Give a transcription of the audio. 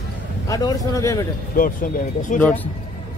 આ 150 નો 2 metre. 150 2 metre. શું છે? 150.